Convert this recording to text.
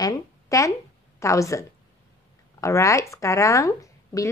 and 10,000. Alright, sekarang bila